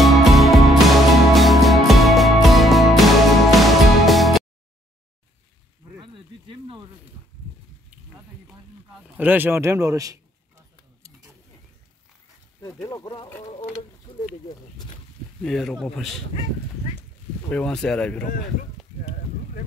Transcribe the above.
རེད་ཤག་འགྲེམས་ལོ་རེད་ཤག། ये रोपा फर्स्ट। कोई वहाँ से आ रहा है अभी रोपा।